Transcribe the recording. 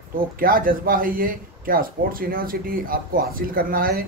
तो क्या जज्बा है ये, क्या स्पोर्ट्स यूनिवर्सिटी आपको हासिल करना है?